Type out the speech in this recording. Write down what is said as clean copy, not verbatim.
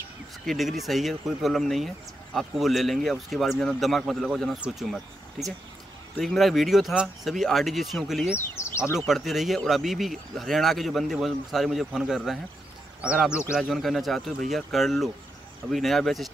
उसकी डिग्री सही है, कोई प्रॉब्लम नहीं है, आपको वो ले लेंगे। अब उसके बारे में ज़्यादा दिमाग मत लगाओ, ज़्यादा सोचो मत, ठीक है। तो एक मेरा वीडियो था सभी RDJCयों के लिए, आप लोग पढ़ते रहिए। और अभी भी हरियाणा के जो बंदे बहुत सारे मुझे फ़ोन कर रहे हैं, अगर आप लोग क्लास ज्वाइन करना चाहते हो भैया कर लो, अभी नया बैच।